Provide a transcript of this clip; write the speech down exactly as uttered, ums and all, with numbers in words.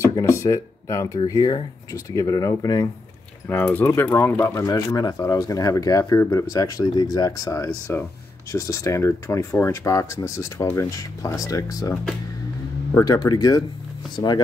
Are gonna sit down through here just to give it an opening. And I was a little bit wrong about my measurement. I thought I was gonna have a gap here, but it was actually the exact size. So it's just a standard twenty-four inch box, and this is twelve inch plastic. So worked out pretty good. So now I got